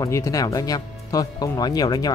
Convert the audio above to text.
Còn như thế nào đó anh em. Thôi không nói nhiều đâu anh em.